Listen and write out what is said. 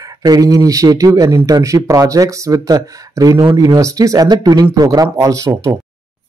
Training initiative and internship projects with the renowned universities and the twinning program also.